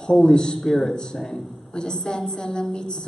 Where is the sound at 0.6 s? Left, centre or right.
Centre.